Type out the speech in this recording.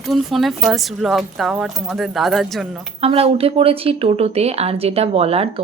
নতুন ফোনে first blog, তাও আর তোমাদের দাদার জন্য। আমরা উঠে পড়েছি টোটোতে, আর যেটা বলার।